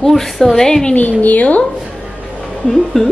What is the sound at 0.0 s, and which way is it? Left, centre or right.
Speech, centre.